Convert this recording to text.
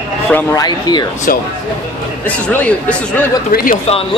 From right here. So this is really what the Radiothon